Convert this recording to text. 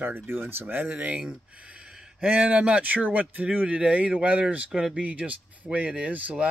Started doing some editing, and I'm not sure what to do today. The weather's going to be just the way it is. So